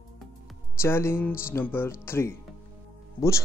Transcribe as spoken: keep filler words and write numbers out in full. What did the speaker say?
Challenge number three. Burj.